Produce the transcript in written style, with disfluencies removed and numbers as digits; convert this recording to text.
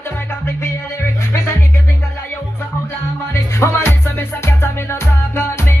The mic and flick for your lyric. Me say if you think I lie, you so outlaw money. Oh man, listen, me say cat, me no talk on me.